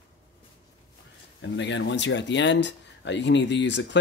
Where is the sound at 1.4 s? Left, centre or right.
Left.